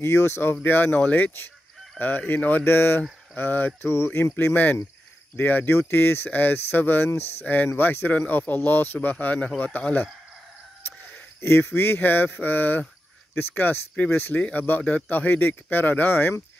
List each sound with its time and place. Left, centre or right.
0.0 s speech: left
11.1 s speech: left
14.8 s speech: centre
15.0 s speech: left